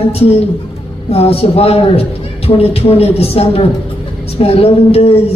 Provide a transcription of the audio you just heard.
19 survivors, 2020 December, spent 11 days.